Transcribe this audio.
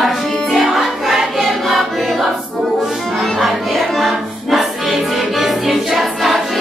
Скажите откровенно, было б скучно, наверно, на свете без девчат.